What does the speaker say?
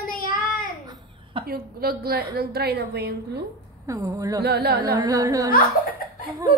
Na yan! Yung nag-dry na ba yung glue? Oo, wala. La, la, la, la, la.